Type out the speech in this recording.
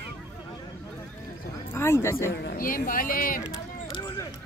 Ay, ya, ya. Bien, vale.